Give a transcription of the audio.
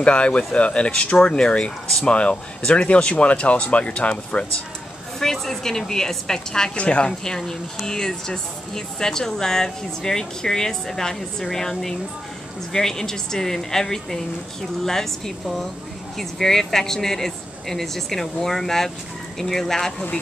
Guy with an extraordinary smile. Is there anything else you want to tell us about your time with Fritz? Fritz is going to be a spectacular companion. He's such a love. He's very curious about his surroundings. He's very interested in everything. He loves people. He's very affectionate and is just going to warm up in your lap. He'll be